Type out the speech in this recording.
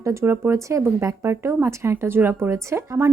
একটা জোড়া পড়েছে এবং ব্যাক পার্টেও মাঝখানে একটা জোড়া পড়েছে। আমার।